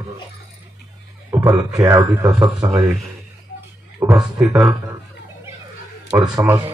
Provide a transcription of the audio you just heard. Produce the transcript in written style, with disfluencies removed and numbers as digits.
ଉପଲକ୍ଷେ ଆୟୋଜିତ ସତ୍ସଙ୍ଗରେ ଉପସ୍ଥିତ ମୋର ସମସ୍ତ।